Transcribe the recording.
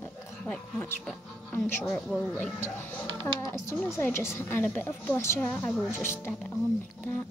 Look like much, but I'm sure it will later. As soon as I just add a bit of blusher, I will just dab it on like that.